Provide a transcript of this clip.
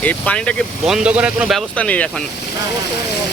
এই পানিটাকে বন্ধ করার কোনো ব্যবস্থা নেই এখন?